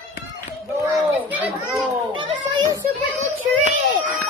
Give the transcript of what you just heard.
No! I'm gonna show you a super cool trick.